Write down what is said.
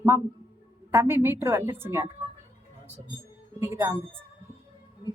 Ma'am, தம்பி metre வந்துருச்சுங்க. இன்னைக்கு தான் வந்துச்சு.